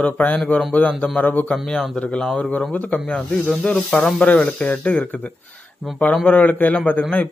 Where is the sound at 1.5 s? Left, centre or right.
Centre.